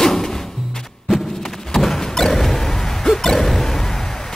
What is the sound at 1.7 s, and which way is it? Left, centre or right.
Door, centre.